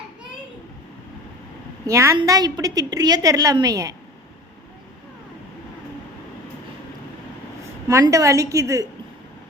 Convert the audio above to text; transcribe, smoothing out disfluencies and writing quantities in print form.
ஏன் தான் இப்படி திட்டுறியோ தெரில அம்மைய. மண்டை வலிக்குது.